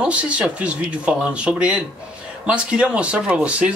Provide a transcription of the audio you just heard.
Não sei se já fiz vídeo falando sobre ele, mas queria mostrar para vocês.